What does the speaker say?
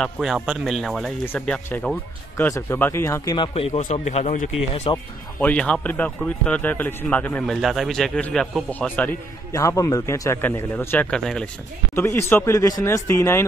आपको यहाँ पर मिलने वाला है। ये सब भी आप चेकआउट कर सकते हो। बाकी यहाँ की मैं आपको एक और शॉप दिखाता हूँ जो कि है शॉप, और यहाँ पर भी आपको भी तरह तरह कलेक्शन मार्केट में मिल जाता है। अभी जैकेट्स भी आपको बहुत सारी यहाँ पर मिलती हैं चेक करने के लिए, तो चेक करते हैं कलेक्शन। तो भी इस शॉप की लोकेशन है C9।